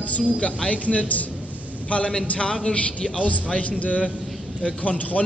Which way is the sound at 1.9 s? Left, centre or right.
Left.